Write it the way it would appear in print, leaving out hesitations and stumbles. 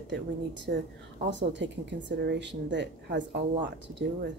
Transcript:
That we need to also take in consideration that has a lot to do with.